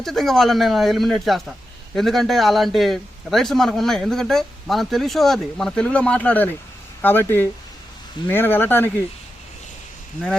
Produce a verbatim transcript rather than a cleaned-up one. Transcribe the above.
ఖచ్చితంగా వాళ్ళని నేను ఎలిమినేట్ చేస్తాను. ఎందుకంటే అలాంటి రైట్స్ మనకు ఉన్నాయి. ఎందుకంటే మనం తెలుగు షో అది, మన తెలుగులో మాట్లాడాలి. కాబట్టి నేను వెళ్ళటానికి నేను.